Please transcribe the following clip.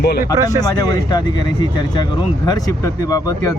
आता मी माझ्या वरिष्ठ अधिकाऱ्यांशी चर्चा करून घर शिफ्टतेबाबत किंवा.